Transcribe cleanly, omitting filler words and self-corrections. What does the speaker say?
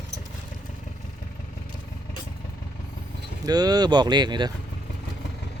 เด้อ บอกเลขนี่เด้อ